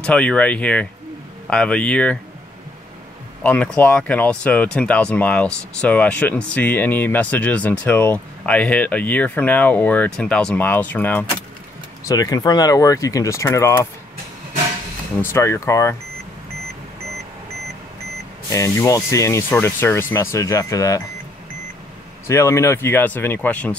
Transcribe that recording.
Tell you right here, I have a year on the clock and also 10,000 miles. So I shouldn't see any messages until I hit a year from now or 10,000 miles from now. So to confirm that it worked, you can just turn it off and start your car, and you won't see any sort of service message after that. So yeah, let me know if you guys have any questions.